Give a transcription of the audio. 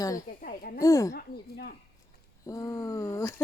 เกิดใกล้ๆกันนะเนาะนี่พี่น้อง เออ